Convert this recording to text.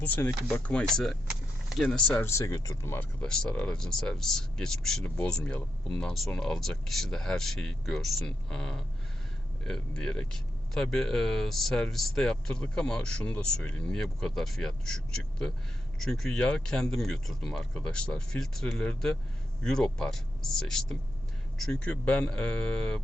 Bu seneki bakıma ise gene servise götürdüm arkadaşlar. Aracın servis geçmişini bozmayalım. Bundan sonra alacak kişi de her şeyi görsün diyerek. Tabi serviste yaptırdık ama şunu da söyleyeyim. Niye bu kadar fiyat düşük çıktı? Çünkü yağı kendim götürdüm arkadaşlar. Filtreleri de Europar seçtim. Çünkü ben